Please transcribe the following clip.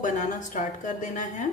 बनाना start कर देना है।